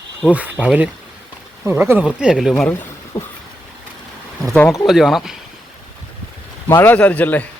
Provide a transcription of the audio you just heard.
ഓഹ് പവല്. ഓ, ഇവിടെയൊക്കെ ഒന്ന് വൃത്തിയാക്കല്ലേ മാറി. മാർത്തോമ കോളേജ് കാണാം. മഴ ചാരിച്ചല്ലേ.